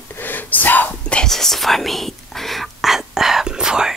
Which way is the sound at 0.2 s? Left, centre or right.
Left.